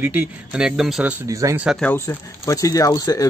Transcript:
લીટી અને એકદમ સરસ ડિઝાઇન સાથે આવશે. પછી જે આવશે એ.